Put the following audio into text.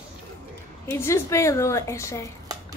He's just being a little essay.